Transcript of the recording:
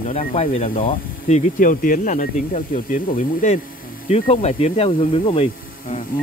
Nó đang quay về đằng đó thì cái chiều tiến là nó tính theo chiều tiến của cái mũi tên chứ không phải tiến theo hướng đứng của mình.